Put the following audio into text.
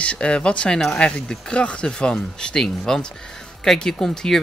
Wat zijn nou eigenlijk de krachten van Sting? Want kijk, je komt hier.